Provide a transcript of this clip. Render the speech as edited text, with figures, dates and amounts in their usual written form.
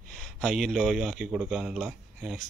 ഹൈയും ലോയും ആക്കി കൊടുക്കാനുള്ള.